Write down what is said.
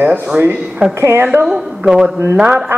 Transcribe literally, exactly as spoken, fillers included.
Yes, read. Her candle goeth not